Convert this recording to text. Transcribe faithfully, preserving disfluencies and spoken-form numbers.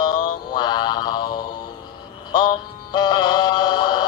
Wow. Um.